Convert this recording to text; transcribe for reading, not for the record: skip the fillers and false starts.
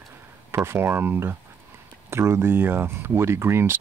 Performed through the woody green.